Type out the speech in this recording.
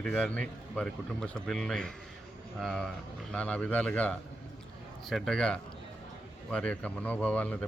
గారిని, వారి కుటుంబ సభ్యుల్ని నానా విధాలుగా చెడ్డగా వారి యొక్క మనోభావాలను.